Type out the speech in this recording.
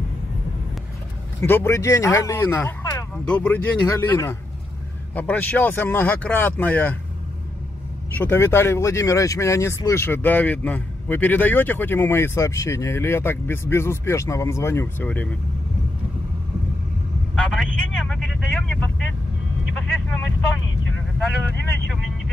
Добрый день, Галина. Добрый день, Галина. Обращался многократно я. Что-то Виталий Владимирович меня не слышит, да, видно. Вы передаете хоть ему мои сообщения, или я так безуспешно вам звоню все время? Обращение мы передаем непосредственному исполнителю. Виталию Владимировичу мы не